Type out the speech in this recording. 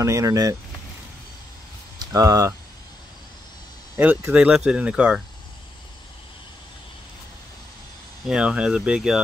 On the internet, because they left it in the car. You know, has a big